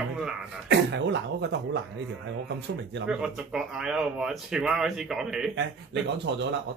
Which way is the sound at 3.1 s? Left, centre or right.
Centre.